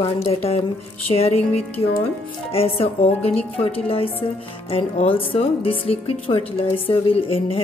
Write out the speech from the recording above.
One that I am sharing with you all as an organic fertilizer, and also this liquid fertilizer will enhance.